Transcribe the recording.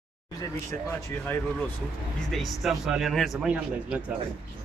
Güzel bir işletme açıyor. Hayırlı uğurlu olsun. Biz de istihdam sağlayan her zaman yanındayız Bülent abi.